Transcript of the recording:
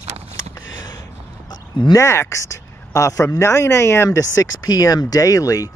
Next, from 9 a.m. to 6 p.m. daily,